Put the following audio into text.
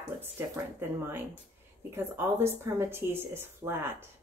Looks different than mine because all this Permatease is flat.